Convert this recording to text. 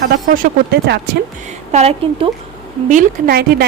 সাদা ফর্সা করতে চাচ্ছেন, তারা কিন্তু মিল্ক 99।